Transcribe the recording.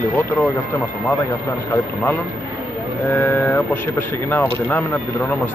Λιγότερο, γι' αυτό είμαστε ομάδα, γι' αυτό ένας καλύπτει τον άλλον. Όπως είπες, ξεκινάμε από την άμυνα, επικεντρωνόμαστε.